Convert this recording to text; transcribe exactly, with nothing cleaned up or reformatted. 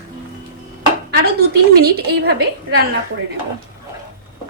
আরও দু তিন মিনিট এইভাবে রান্না করে নেব।